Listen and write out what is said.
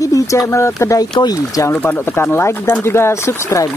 Di channel Kedai Koi. Jangan lupa untuk tekan like dan juga subscribe.